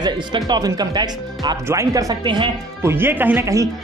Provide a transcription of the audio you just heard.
Inspector of income tax आप join कर सकते हैं। तो ये कहीं ना कहीं।